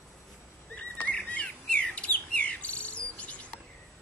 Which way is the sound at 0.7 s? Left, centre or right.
Left.